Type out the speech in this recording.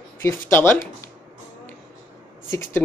Fifth hour, sixth.